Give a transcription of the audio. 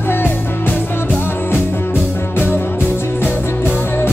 Dress my body in a perfect.